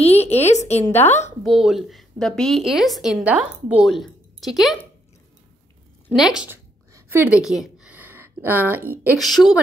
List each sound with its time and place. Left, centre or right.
0.0 s a woman's voice: left
1.4 s a woman's voice: centre
6.0 s a sound: centre
9.0 s a woman's voice: centre